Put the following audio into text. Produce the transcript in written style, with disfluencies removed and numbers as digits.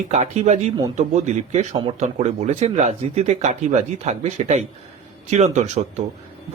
কাঠিবাজি মন্তব্য দিলীপকে সমর্থন করে বলেছেন, রাজনীতিতে কাঠিবাজি থাকবে, সেটাই চিরন্তন সত্য।